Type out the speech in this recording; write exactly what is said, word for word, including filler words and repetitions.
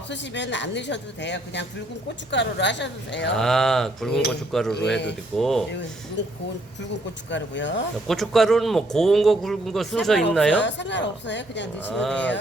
없으시면 안 넣으셔도 돼요. 그냥 굵은 고춧가루로 하셔도 돼요. 아, 굵은 예, 예. 고춧가루로 해도 되고. 이건 고운 굵은 고춧가루고요. 고춧가루는 뭐 고운 거 굵은 거 순서 있나요? 상관없어요. 상관없어요. 그냥 넣으시면 아, 돼요.